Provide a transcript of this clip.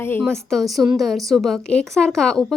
मस्त सुंदर सुबक एकसारखा.